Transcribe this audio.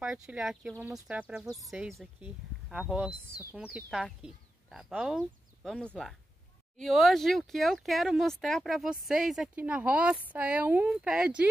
Compartilhar aqui, eu vou mostrar pra vocês aqui a roça, como que tá aqui, tá bom? Vamos lá. E hoje o que eu quero mostrar pra vocês aqui na roça é um pé de